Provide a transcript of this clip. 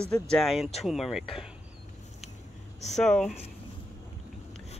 The giant turmeric. So.